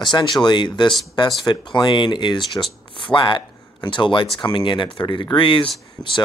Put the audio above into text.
Essentially, this best fit plane is just flat until light's coming in at 30 degrees. So